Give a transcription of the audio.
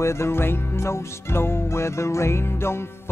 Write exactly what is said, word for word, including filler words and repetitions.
Where there ain't no snow, where the rain don't.